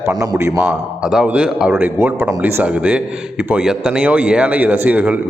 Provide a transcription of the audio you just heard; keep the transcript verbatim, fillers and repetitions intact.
பண்ண முடியுமா? அதாவது அவருடைய கோட் படம் ரிலீஸ் ஆகுது. இப்போ எத்தனையோ ஏழை ரசிகர்கள்.